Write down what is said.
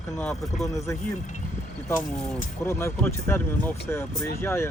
На прикордонний загін, і там в найкоротший термін воно все приїжджає.